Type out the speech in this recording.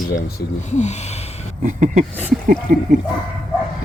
Приїжджаємо сьогодні.